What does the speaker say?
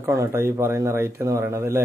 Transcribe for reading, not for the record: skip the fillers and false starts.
കേട്ടോ ഈ പറയുന്ന റേറ്റ് എന്ന് പറയുന്നത് അല്ലേ.